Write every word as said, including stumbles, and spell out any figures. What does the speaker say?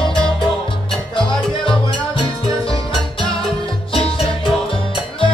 Caballero, buena vista es mi cantar. Sí, señor.